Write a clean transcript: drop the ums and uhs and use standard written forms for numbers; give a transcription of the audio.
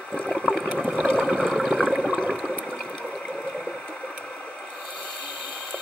(no speech)